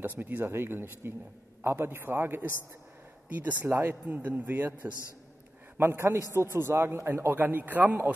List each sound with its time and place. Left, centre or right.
0.0 s a man's voice: right
3.6 s a man's voice: right
4.1 s a man's voice: right
5.8 s a man's voice: right